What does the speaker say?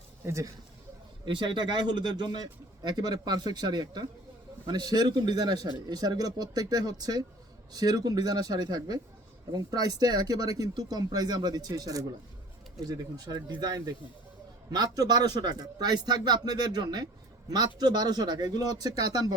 এই যে এই শাড়িটা গায়ে হলুদের জন্য একেবারে পারফেক্ট শাড়ি একটা, মানে সেরকম ডিজাইনের শাড়ি। এই শাড়িগুলো প্রত্যেকটাই হচ্ছে সেরকম ডিজাইনের শাড়ি থাকবে এবং প্রাইসটা একেবারে কিন্তু কম প্রাইসে আমরা দিচ্ছি এই শাড়িগুলো। এই যে দেখুন শাড়ির ডিজাইন দেখুন, মাত্র 1200 টাকা প্রাইস থাকবে আপনাদের জন্য, মাত্র 1200 টাকা। এগুলো হচ্ছে কাতান।